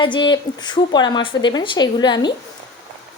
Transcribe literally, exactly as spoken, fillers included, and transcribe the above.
যে সুপরামর্শ দেবেন সেগুলো আমি।